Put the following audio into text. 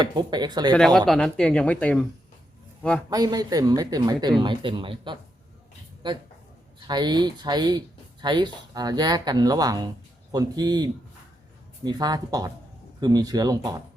ปุ๊บไปเอ็กซเรย์ แสดงว่าตอนนั้นเตียงยังไม่เต็ม ว่า ไม่เต็มไม่เต็มไม่เต็มไม่เต็มไหมก็ ใช้ แยกกันระหว่างคนที่ มีฝ้าที่ปอด คือมีเชื้อลงปอด